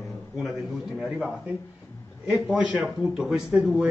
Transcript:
una delle ultime arrivate, e poi c'è appunto queste due.